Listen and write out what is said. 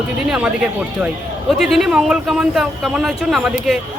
প্রতিদিনই আমাদেরকে করতে হয়। প্রতিদিনই মঙ্গল কামনার জন্য আমাদেরকে।